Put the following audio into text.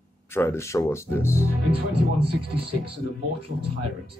try to show us this. In 2166, an immortal tyrant